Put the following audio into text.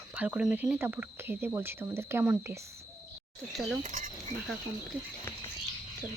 ভালো করে মেখে নিই, তারপর খেয়ে দিয়ে বলছি তোমাদের কেমন টেস্ট। তো চলো, মাখা কমপ্লিট, চলো।